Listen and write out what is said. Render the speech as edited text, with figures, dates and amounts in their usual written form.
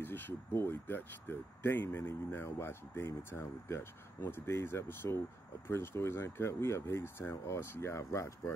It's your boy Dutch the Damon, and you now watching Damon Time with Dutch. On today's episode of Prison Stories Uncut, we have Hagerstown RCI Roxborough.